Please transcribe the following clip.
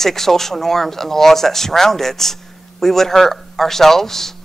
Social norms and the laws that surround it, we would hurt ourselves.